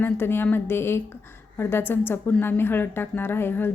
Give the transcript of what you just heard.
नंतर यामध्ये एक अर्धा चमचा पुन्हा मी हळद टाकणार आहे. हळद.